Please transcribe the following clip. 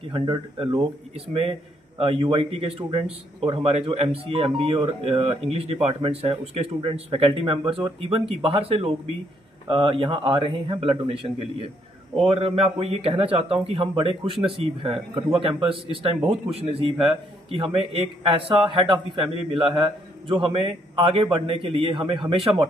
100 लोग, इसमें यूआईटी के स्टूडेंट्स और हमारे जो एमसीए, एमबीए और इंग्लिश डिपार्टमेंट्स हैं उसके students, faculty members और इवन की बाहर से लोग भी यहाँ आ रहे हैं ब्लड डोनेशन के लिए। और मैं आपको ये कहना चाहता हूँ कि हम बड़े खुश नसीब हैं, कठुआ कैंपस इस टाइम बहुत खुश नसीब है कि हमें एक ऐसा head of the family मिला है जो हमें आगे बढ़ने के लिए हमें हमेशा।